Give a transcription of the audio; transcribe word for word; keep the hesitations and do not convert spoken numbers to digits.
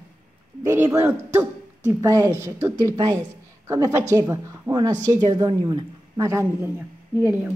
Venivano tutti il paese, tutto il paese. Come faceva una sedia ad ognuno, ma mi veniva. Mi veniva.